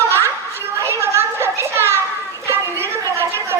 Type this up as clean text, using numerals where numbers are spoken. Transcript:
शिवबाई बघा शाळा. इथे आम्ही विविध प्रकारचे.